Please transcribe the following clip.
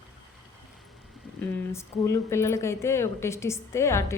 School పిల్లలకైతే ఒక test ఇస్తే ఆ టెస్ట్.